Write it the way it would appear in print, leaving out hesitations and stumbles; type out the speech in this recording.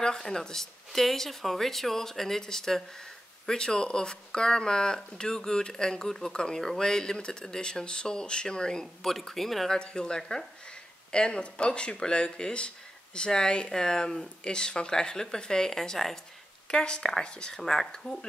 En dat is deze van Rituals. En dit is de Ritual of Karma, Do Good and Good Will Come Your Way Limited Edition Soul Shimmering Body Cream. En dat ruikt heel lekker. En wat ook super leuk is, zij is van Klein Geluk BV en zij heeft kerstkaartjes gemaakt. Hoe